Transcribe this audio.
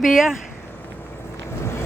Bia.